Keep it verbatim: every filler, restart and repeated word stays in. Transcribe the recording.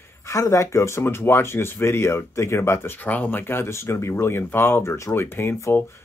How did that go? If someone's watching this video thinking about this trial, oh my God, this is gonna be really involved or it's really painful.